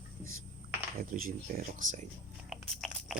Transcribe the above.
Hydrogen peroxide.